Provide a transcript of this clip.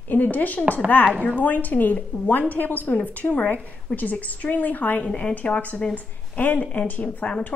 In addition to that, you're going to need 1 tablespoon of turmeric, which is extremely high in antioxidants and anti-inflammatory.